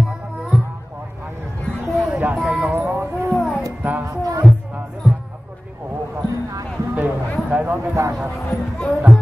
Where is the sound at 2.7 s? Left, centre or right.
Right.